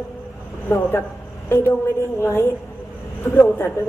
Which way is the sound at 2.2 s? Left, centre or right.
Left.